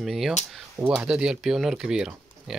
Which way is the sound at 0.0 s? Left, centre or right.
Centre.